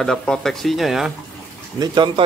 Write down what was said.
Ada proteksinya ya. Ini contoh.